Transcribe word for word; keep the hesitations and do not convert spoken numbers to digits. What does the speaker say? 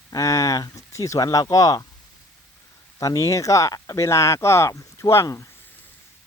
อ่าที่สวนเราก็ ตอนนี้ก็เวลาก็ช่วง